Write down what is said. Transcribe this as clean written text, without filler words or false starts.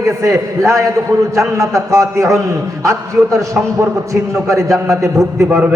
গেছে, লা ইয়াদখুলুল জান্নাতা কাতিউন, আত্মীয়তার সম্পর্ক ছিন্নকারী জান্নাতে ঢুকতে পারবে।